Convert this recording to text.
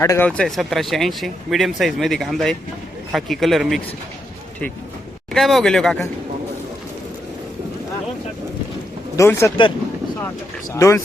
आडगावचा आहे, 1780. मीडियम साईजमध्ये कांदा आहे, खाकी कलर मिक्स. ठीक. काय भाव गेले हो काका? 270, दोन.